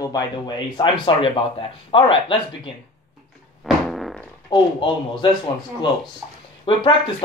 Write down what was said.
By the way, so I'm sorry about that. Alright, let's begin. Oh, almost. This one's close. We practiced.